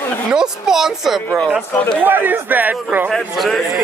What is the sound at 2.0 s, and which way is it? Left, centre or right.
A man's voice, right.